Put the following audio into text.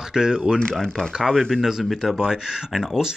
Und ein paar Kabelbinder sind mit dabei. Eine